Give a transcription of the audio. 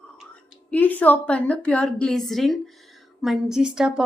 ಈ ಸೋಪ್ ಬಂದು ಪ್ಯೂರ್ ಗ್ಲಿಸ್ರಿನ್ ಮಂಜಿಸ್ಟಾ.